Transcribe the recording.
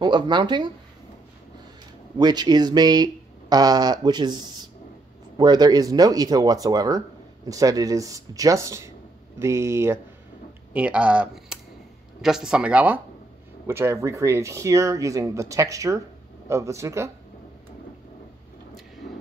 Of mounting, which is made, which is where there is no ito whatsoever. Instead, it is just the Samegawa, which I have recreated here using the texture of the Tsuka.